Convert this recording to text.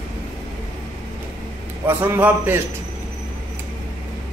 অসম্ভব টেস্ট।